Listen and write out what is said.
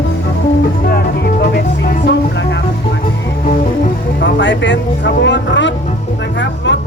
เสื้อทีมก็เป็นสีส้มแล้วครับวันนี้ ต่อไปเป็นขบวนรถนะครับรถ